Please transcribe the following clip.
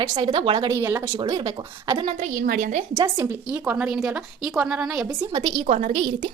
ಸೈಡ್ದ ಒಳಗಡೆ ಇವೆಲ್ಲ ಕಶಿಗಳು ಇರಬೇಕು. ಅದ್ರ ನಂತರ ಏನು ಮಾಡಿ ಅಂದರೆ, ಜಸ್ಟ್ ಸಿಂಪ್ಲಿ ಈ ಕಾರ್ನರ್ ಏನಿದೆ ಅಲ್ವಾ, ಈ ಕಾರ್ನರನ್ನು ಎಬ್ಬಿಸಿ ಮತ್ತು ಈ ಕಾರ್ನರ್ಗೆ ಈ ರೀತಿ.